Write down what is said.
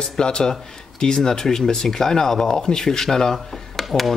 Festplatte. Die sind natürlich ein bisschen kleiner, aber auch nicht viel schneller. Und